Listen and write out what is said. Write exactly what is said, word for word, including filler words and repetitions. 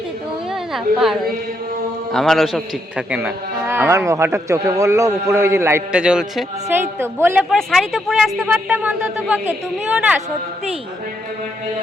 তুমিও না পারো। আমার ওসব ঠিক থাকে না। হ্যাঁ। আমার হঠাৎ চোখে পড়লো উপরে ওই যে লাইটটা জ্বলছে। সেই তো বললে পরে শাড়ি তো পরে আসতে পারতাম অন্তত পক্ষে, তুমিও না সত্যি।